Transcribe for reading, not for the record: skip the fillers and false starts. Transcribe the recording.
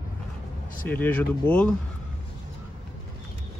Cereja do bolo.